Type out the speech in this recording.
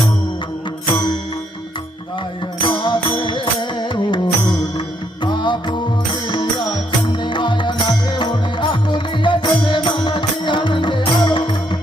गायनाचे उडे Apulia छंदे, गायनाचे उडे Apulia छंदे, मनाची आनंदे.